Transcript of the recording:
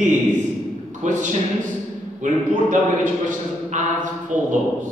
These questions, we report WH questions as follows.